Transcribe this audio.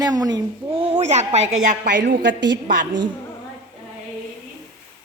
แน่มื้อนี้โอ้อยากไปก็อยากไปลูกก็ติดบาดนี้